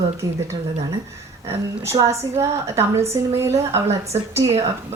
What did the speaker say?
Work ചെയ്തിട്ടുള്ളതാണ്. സ്വാസിക തമിഴ് സിനിമയിൽ അവൾ അക്സെപ്റ്റ് ചെയ്യുക.